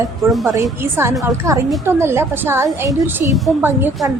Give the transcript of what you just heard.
എപ്പോഴും പറയും ഈ സാധനം അവൾക്ക് അറിഞ്ഞിട്ടൊന്നല്ല, പക്ഷെ അതിന്റെ ഒരു ഷേപ്പും ഭംഗിയൊക്കെ.